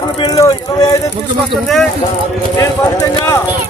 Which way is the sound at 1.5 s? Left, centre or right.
Centre.